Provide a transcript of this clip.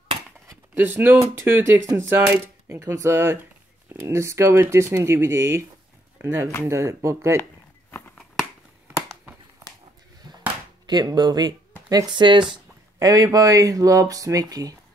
There's no two discs inside, and comes a Discover Disney DVD, and that was in the booklet. Get movie. Next is Everybody Loves Mickey.